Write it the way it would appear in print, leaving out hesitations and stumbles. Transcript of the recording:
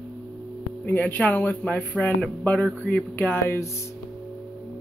A channel with my friend Buttercreep, guys.